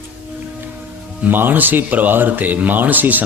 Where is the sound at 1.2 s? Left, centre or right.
Right.